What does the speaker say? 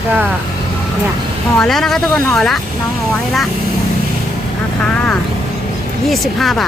ก็เนี่ยห่อแล้วนะคะทุกคนห่อละน้องห่อให้ละ ราคา25 บาท.